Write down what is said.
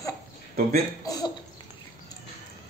तो फिर?